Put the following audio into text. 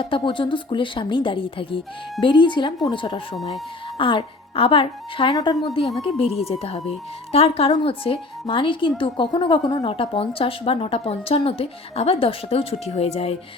7টা পর্যন্ত স্কুলের সামনেই দাঁড়িয়ে থাকি। বেরিয়েছিলাম 5:45টার সময়, আর আবার 9:30টার মধ্যেই আমাকে বেরিয়ে যেতে হবে। তার কারণ হচ্ছে মানির কিন্তু কখনো কখনো 9:50 বা 9:55-তে আবার 10টাতেও ছুটি হয়ে যায়।